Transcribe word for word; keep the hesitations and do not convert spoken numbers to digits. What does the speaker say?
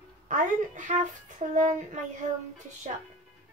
I didn't have to learn my home to shop.